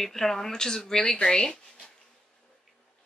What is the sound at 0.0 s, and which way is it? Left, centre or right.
Speech, centre.